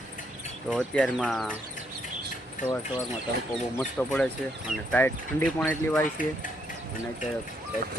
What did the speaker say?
તો અત્યારમાં સવાર સવારમાં તડકો બહુ મસ્ત પડે છે અને ટાઈટ ઠંડી પણ એટલી વાય છે અને અત્યારે.